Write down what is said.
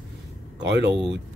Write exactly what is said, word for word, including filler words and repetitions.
改路。